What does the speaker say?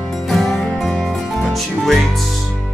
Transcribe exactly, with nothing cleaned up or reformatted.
But she waits.